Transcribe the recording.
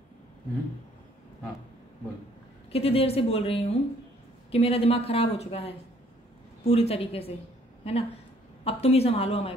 हाँ बोलो। कितनी देर से बोल रही हूँ कि मेरा दिमाग ख़राब हो चुका है पूरी तरीके से, है ना। अब तुम ही संभालो हमारे।